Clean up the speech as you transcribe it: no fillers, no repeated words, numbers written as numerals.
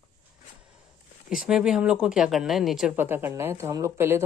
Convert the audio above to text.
इसमें भी हम लोग को क्या करना है, नेचर पता करना है। तो हम लोग पहले तो